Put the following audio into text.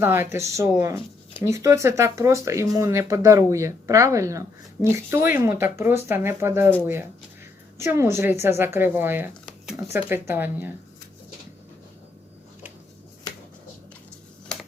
Знаєте, що ніхто це так просто йому не подарує, правильно? Ніхто йому так просто не подарує. Чому жриця закриває? Це питання.